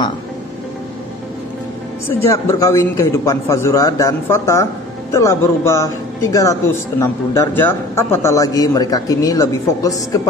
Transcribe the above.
Sejak berkahwin, kehidupan Fazura dan Fatah telah berubah 360 darjah, apatah lagi mereka kini lebih fokus kepada